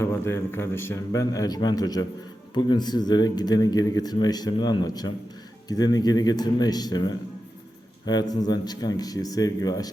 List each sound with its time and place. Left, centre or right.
0.0 s speech: centre